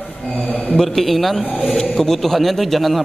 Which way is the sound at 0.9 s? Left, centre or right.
Centre.